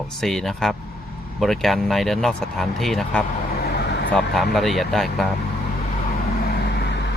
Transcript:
4 นะครับ บริการในและนอกสถานที่นะครับ สอบถามรายละเอียดได้ครับ